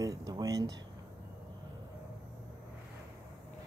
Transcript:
The wind.